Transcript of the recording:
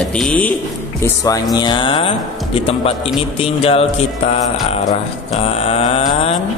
Jadi siswanya di tempat ini tinggal kita arahkan.